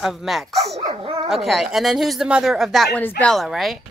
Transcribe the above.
Of Max. Okay, and then who's the mother of that one is Bella, right?